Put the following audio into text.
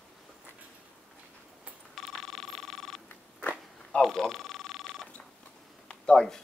Hold on. Dave.